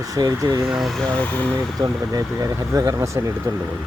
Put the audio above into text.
ശേഖരിച്ച് കഴിയുമ്പോൾ അതൊക്കെ പിന്നെ എടുത്തുകൊണ്ട് പഞ്ചായത്തുകാർ ഹരിത കർമ്മസേന എടുത്തുകൊണ്ട് പോയി.